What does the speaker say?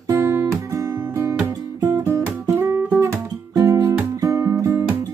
(no speech)